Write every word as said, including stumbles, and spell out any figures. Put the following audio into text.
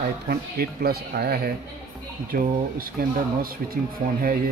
IPhone eight plus आया है, जो इसके अंदर no switching phone है ये।